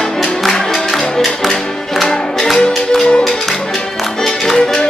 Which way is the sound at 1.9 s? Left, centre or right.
Centre.